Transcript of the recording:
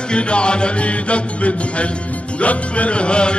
لكن على إيدك بتحل ودبرها.